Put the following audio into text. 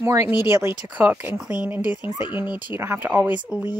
more immediately to cook and clean and do things that you need to. You don't have to always leave.